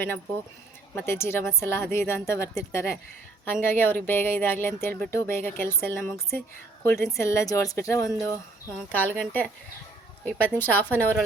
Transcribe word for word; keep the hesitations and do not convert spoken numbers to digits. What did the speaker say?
ಅಪ್ಪು ಮತ್ತು ಜೀರಾ ಮಸಾಲ ಅದು ಇದು ಅಂತ ಬರ್ತಿರ್ತಾರೆ. ಹಾಗಾಗಿ ಅವ್ರಿಗೆ ಬೇಗ ಇದಾಗಲಿ ಅಂತೇಳ್ಬಿಟ್ಟು ಬೇಗ ಕೆಲಸ ಎಲ್ಲ ಮುಗಿಸಿ ಕೂಲ್ ಡ್ರಿಂಕ್ಸ್ ಎಲ್ಲ ಜೋಡಿಸ್ಬಿಟ್ರೆ ಒಂದು ಕಾಲು ಗಂಟೆ, ಇಪ್ಪತ್ತು ನಿಮಿಷ, half an hour.